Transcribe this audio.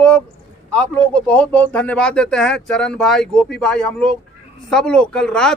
आप लोगों को बहुत बहुत धन्यवाद देते हैं। चरण भाई, गोपी भाई, हम लोग सब लोग कल रात।